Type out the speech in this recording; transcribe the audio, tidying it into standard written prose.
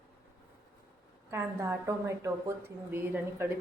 कांदा, टोमॅटो, कोथिंबीर आणि कढी.